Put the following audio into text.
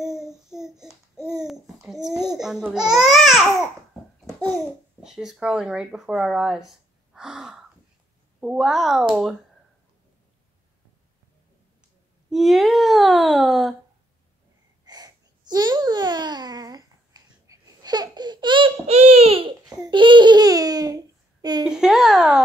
It's unbelievable. She's crawling right before our eyes. Wow. Yeah. Yeah. Yeah.